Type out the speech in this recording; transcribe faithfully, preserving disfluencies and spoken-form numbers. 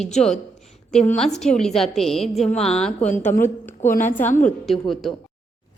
ज्योत तेव्हाच ठेवली जाते जेव्हा कोणता मृत कोणाचा मृत्यू होतो.